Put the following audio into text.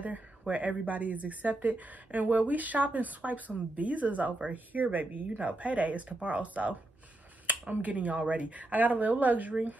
Where everybody is accepted and where we shop and swipe some visas over here, baby. You know, payday is tomorrow, so I'm getting y'all ready. I got a little luxury.